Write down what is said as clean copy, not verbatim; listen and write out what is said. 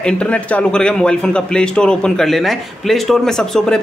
Internet चालू करके mobile phone का play store open कर लेना है। प्ले स्टोर में सबसे ऊपर।